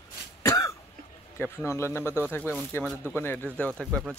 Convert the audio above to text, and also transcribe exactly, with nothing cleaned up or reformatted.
ক্যাপশনে online number দেওয়া থাকবে, এমনকি আমাদের দোকানের অ্যাড্রেস দেওয়া থাকবে। আপনারা।